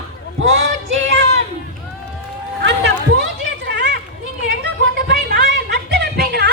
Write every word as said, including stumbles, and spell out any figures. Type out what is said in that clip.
பூஜ்ஜியம். அந்த பூஜ்ஜியத்துல நீங்க எங்க கொண்டு போய் நாயை நட்டு வைப்பீங்களா?